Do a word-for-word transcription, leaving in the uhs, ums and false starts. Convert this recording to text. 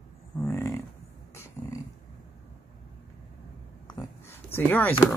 All right. Okay. Good. So your eyes are